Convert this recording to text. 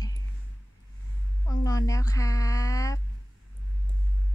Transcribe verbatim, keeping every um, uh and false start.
ง่วงนอนแล้วครับ